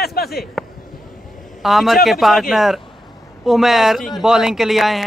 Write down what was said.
आमिर के partner Umair bowling के लिए आए हैं।